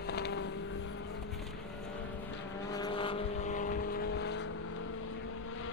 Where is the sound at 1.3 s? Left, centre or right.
Centre.